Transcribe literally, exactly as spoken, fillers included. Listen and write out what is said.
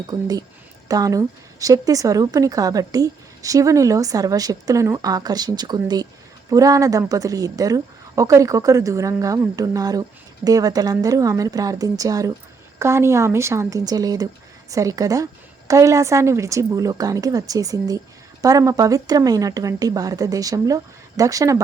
కుంది. తాను శక్తి స్వరూపిణి కాబట్టి శివునిలో సర్వశక్తులను ఆకర్షించుకుంది. పురాణ దంపతులు ఇద్దరూ ఒకరికొకరు దూరంగా ఉంటున్నారు. దేవతలందరూ ఆమెను ప్రార్థించారు. కానీ ఆమె శాంతించలేదు. సరికదా కైలాసాన్ని విడిచి భూలోకానికి వచ్చేసింది. పరమ పవిత్రమైనటువంటి భారతదేశంలో దక్షిణ.